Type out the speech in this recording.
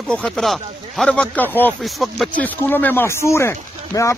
को खतरा, हर वक्त का खौफ। इस वक्त बच्चे स्कूलों में महसूर हैं। मैं आप।